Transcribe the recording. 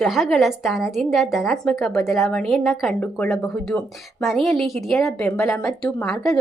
ಗ್ರಹಗಳ ಸ್ಥಾನದಿಂದ ಧನಾತ್ಮಕ ಬದಲಾವಣೆಯನ್ನು ಕಂಡುಕೊಳ್ಳಬಹುದು. ಮನೆಯಲ್ಲಿ ಹಿರಿಯರ ಬೆಂಬಲ ಮತ್ತು ಮಾರ್ಗದರ್ಶನ.